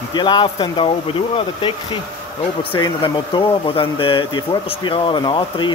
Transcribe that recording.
Und die läuft dann da oben durch an der Decke. Da oben sehen wir den Motor, der dann die Futterspiralen antreibt.